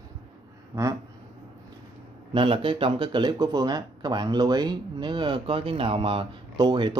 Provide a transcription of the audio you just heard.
Đó. Nên là cái trong cái clip của Phương á, các bạn lưu ý nếu có cái nào mà tu thì.